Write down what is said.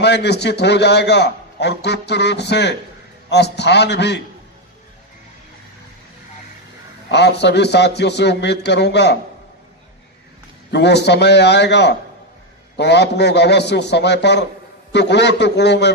समय निश्चित हो जाएगा और गुप्त रूप से स्थान भी। आप सभी साथियों से उम्मीद करूंगा कि वो समय आएगा तो आप लोग अवश्य उस समय पर टुकड़ों टुकड़ों में।